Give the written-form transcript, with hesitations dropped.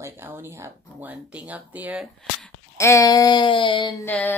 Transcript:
Like, I only have one thing up there. And